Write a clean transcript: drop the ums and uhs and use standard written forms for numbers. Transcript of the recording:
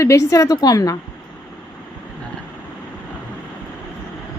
বেশি ছাড়া তো কম না। হ্যাঁ।